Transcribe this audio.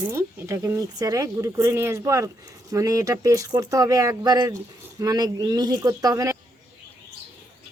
এটাকে মিক্সচারে গুঁড়ি করে নিয়ে আসবো। আর মানে এটা পেস্ট করতে হবে একবারে, মানে মিহি করতে হবে না।